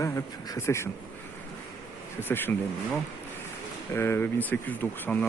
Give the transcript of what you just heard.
Hep Secession. Secession deniliyor. Ve 1890'lar.